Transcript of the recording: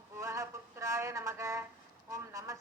குவஹபுத்திராய நமக. ஓம் நம.